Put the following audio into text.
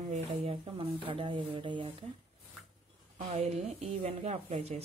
వేడయ్యాక, మనం కడాయి వేడయ్యాక ఆయిల్ని ఈవెన్గా అప్లై చేసుకోవాలి.